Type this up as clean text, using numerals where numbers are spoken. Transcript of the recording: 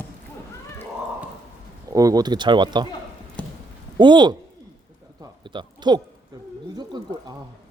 어, 이거 어떻게 잘 왔다. 오! 됐다. 톡. 무조건 골. 아.